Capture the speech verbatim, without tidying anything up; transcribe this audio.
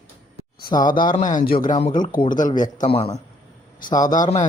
സാധാരണ ആൻജിയോഗ്രാമുകൾ കൂടുതൽ വ്യക്തമാണ്. സാധാരണ.